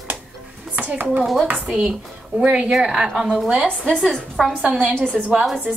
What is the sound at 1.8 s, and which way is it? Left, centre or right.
Speech, centre.